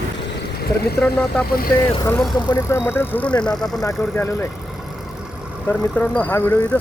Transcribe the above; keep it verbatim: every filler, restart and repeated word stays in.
तर मित्रांनो, आता आपण ते सलमान कंपनीचं मटेरियल सोडून आहे ना, आता आपण नाक्यावरती आलेलो आहे. तर मित्रांनो, हा व्हिडिओ इथं.